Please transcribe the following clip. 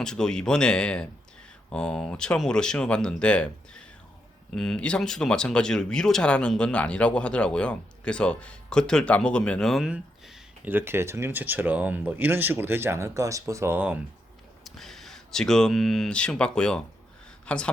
상추도 이번에 처음으로 심어봤는데 이 상추도 마찬가지로 위로 자라는 건 아니라고 하더라고요. 그래서 겉을 따먹으면은 이렇게 정령채처럼 뭐 이런 식으로 되지 않을까 싶어서 지금 심어봤고요. 한